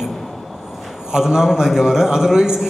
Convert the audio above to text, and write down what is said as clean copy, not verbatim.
அதனால நான் இங்கே வரேன். அதர்வைஸ்.